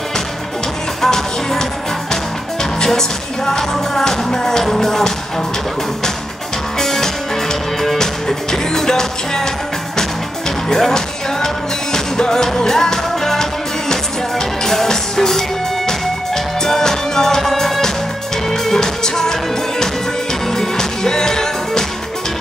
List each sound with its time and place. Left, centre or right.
1.0 s music: centre
2.8 s music: centre
6.8 s music: centre
10.7 s music: centre
16.6 s music: centre
20.5 s music: centre